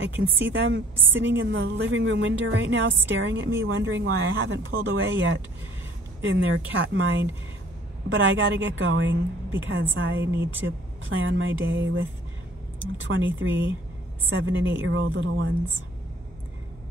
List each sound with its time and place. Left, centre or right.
0.0 s speech: right
10.2 s speech: centre
11.1 s speech: right